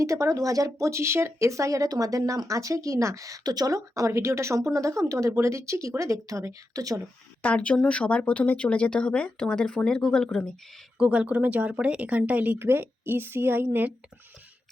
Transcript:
নিতে পারো 2025-এর এসআইআরে তোমাদের নাম আছে কি না। তো চলো, আমার ভিডিওটা সম্পূর্ণ দেখো, আমি তোমাদের বলে দিচ্ছি কি করে দেখতে হবে। তো চলো, তার জন্য সবার প্রথমে চলে যেতে হবে তোমাদের ফোনের গুগল ক্রোমে। গুগল ক্রোমে যাওয়ার পরে এখানটায় লিখবে ইসিআই নেট।